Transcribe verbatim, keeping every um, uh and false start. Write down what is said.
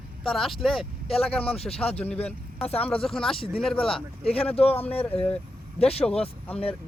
তারা আসলে এলাকার মানুষের সাহায্য নেবেন। আচ্ছা, আমরা যখন আসি দিনের বেলা, এখানে তো আপনার দেড়শো গজ আপনার।